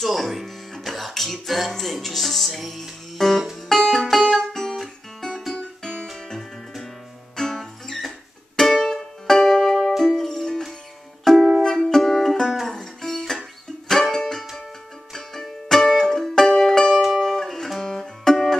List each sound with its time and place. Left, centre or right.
0.0 s music: centre
1.8 s speech: centre
3.2 s music: centre
5.6 s music: left
17.7 s music: left
18.3 s music: centre